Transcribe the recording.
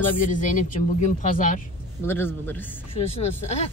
Bulabiliriz Zeynep'ciğim. Bugün pazar. Buluruz buluruz. Şurası nasıl? Aha.